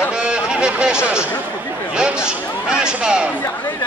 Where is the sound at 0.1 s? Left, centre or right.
Centre.